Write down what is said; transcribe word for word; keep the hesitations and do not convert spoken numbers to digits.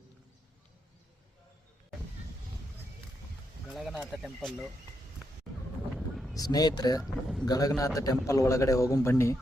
Galaganatha temple. ಸ್ನೇಹಿತರೆ, Galaganatha temple ಒಳಗಡೆ ಹೋಗೋಣ ಬನ್ನಿ.